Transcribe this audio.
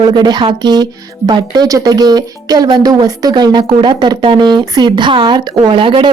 ಒಳಗಡೆ ಹಾಕಿ ಬಟ್ಟೆ ಜೊತೆಗೆ ಕೆಲವೊಂದು ವಸ್ತುಗಳನ್ನ ಕೂಡ ತರ್ತಾನೆ. ಸಿದ್ಧಾರ್ಥ್ ಒಳಗಡೆ.